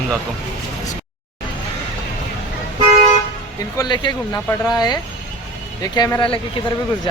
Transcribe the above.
जातो. इनको लेके घूमना पड़ रहा है. ये कैमरा लेके किधर भी घुस.